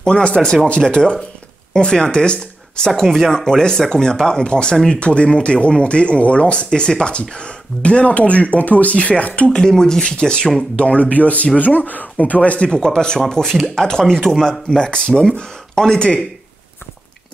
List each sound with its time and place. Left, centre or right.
0.0 s speech: left
3.0 s speech: centre; by 8.9 s left
8.9 s speech: left
9.5 s speech: centre
14.8 s speech: left
15.7 s speech: centre